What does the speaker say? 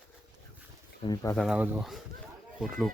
એની પાછળ આવો જો કોટલું.